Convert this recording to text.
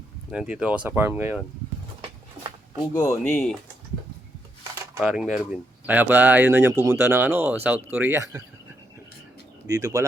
Nandito ako sa farm ngayon. Pugo ni paring Mervin. Kaya pala ayaw na niyang pumunta ng South Korea. Dito pala.